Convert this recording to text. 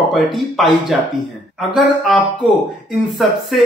Property पाई जाती हैं। अगर आपको इन सबसे